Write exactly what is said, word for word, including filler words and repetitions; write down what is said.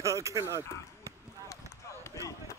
Ja, genau.